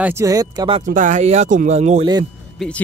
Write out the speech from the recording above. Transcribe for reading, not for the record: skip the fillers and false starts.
Đây, chưa hết, các bác chúng ta hãy cùng ngồi lên vị trí.